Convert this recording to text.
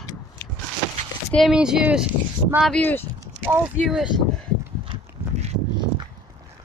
Damien's views, my views, all viewers.